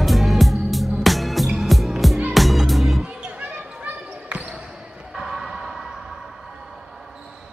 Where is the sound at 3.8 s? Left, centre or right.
Right.